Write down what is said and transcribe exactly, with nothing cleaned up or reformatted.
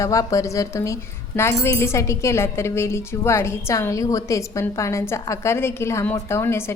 वापर जर तुम्ही नागवेलीसाठी केला तर वेलीची वाढ ही चांगली होतेच, पण पानांचा आकार देखील हा मोठा होण्यासाठी.